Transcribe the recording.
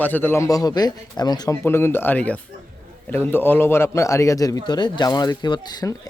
5 হাতে লম্বা হবে এবং সম্পূর্ণ কিন্তু আরি গাছ। এটা কিন্তু অল ওভার আপনার আরি গাছের ভিতরে। জামাটা দেখতে পাচ্ছেন।